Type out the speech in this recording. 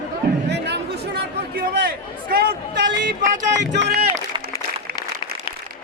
এই নাম ঘোষণার পর কি হবে? স্কাউট তালি বাজাই জোরে।